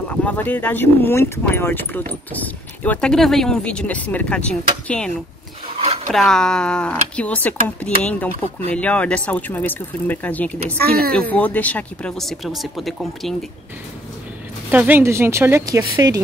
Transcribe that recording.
Uma variedade muito maior de produtos. Eu até gravei um vídeo nesse mercadinho pequeno pra que você compreenda um pouco melhor dessa última vez que eu fui no mercadinho aqui da esquina. Eu vou deixar aqui pra você poder compreender. Tá vendo, gente? Olha aqui a feirinha.